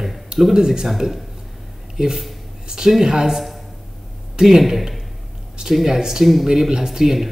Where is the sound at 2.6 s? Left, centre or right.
Centre.